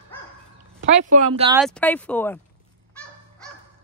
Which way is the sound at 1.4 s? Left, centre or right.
Centre.